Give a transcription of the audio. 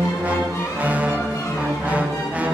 (no speech)